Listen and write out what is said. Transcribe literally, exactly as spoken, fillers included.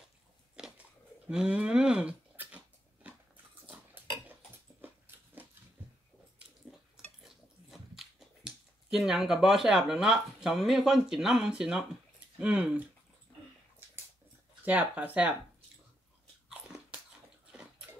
อืม กินหยังกับบ่แซ่บแล้วเนาะถ้ามีคนกินนำจั่งซี้เนาะ อืม แซ่บค่ะแซ่บ